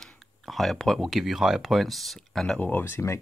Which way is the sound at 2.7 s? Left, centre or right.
Left.